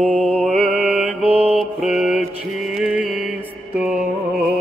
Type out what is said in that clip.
Твоего, Пречистая.